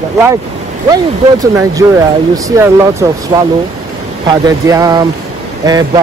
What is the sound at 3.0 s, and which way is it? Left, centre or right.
Speech, centre.